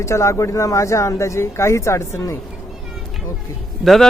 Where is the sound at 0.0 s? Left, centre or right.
Left.